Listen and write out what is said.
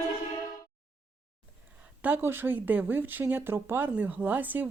Також йде вивчення тропарних гласів.